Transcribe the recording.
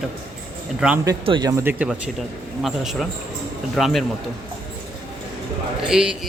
Drum brake তো, এই যে আমরা দেখতে পাচ্ছি, এটা মাথাটা সরান, ড্রামের মতো। এই।